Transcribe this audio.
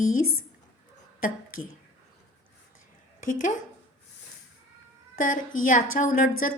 20%. ठीक आहे. तर याच्या उलट जर